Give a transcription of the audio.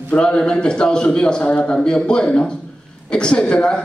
Probablemente Estados Unidos haga también buenos, etcétera.